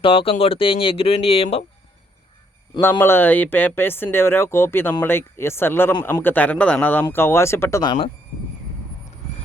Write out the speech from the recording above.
Token കൊടുത്തു കഴിഞ്ഞ് agreement ചെയ്യുമ്പം നമ്മൾ ഈ പേപ്പേഴ്സിന്റെ ഓരോ കോപ്പി നമ്മുടെ സെല്ലറും നമുക്ക് തരേണ്ടതാണ്. അത് നമുക്ക് അവകാശപ്പെട്ടതാണ്.